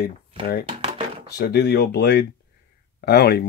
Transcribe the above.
All right. So do the old blade. I don't even